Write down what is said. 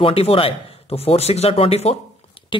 24 आए, तो 4 6 24, ठीक।